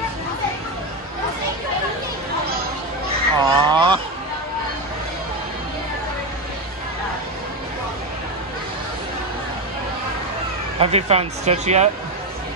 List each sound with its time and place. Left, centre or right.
3.3 s fowl: centre
10.8 s speech: centre